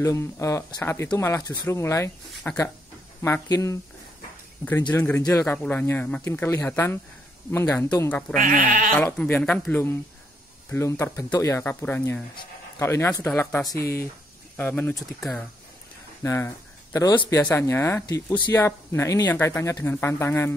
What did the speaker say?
Belum saat itu malah justru mulai agak makin gerenjel-gerenjel kapurannya, makin kelihatan menggantung kapurannya. Kalau tembian kan belum terbentuk ya kapurannya. Kalau ini kan sudah laktasi menuju 3. Nah, terus biasanya di usia, nah ini yang kaitannya dengan pantangan.